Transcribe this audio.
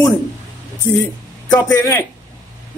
Moun ki Kanperen.